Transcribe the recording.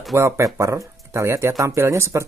wallpaper. Kita lihat ya, tampilnya seperti